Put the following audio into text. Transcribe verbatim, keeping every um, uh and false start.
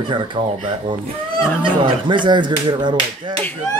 We kind of called that one. Uh-huh. Like, Miss Anne's gonna get it right away. Dad's gonna